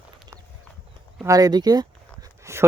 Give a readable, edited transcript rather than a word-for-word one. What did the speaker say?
আর এদিকে।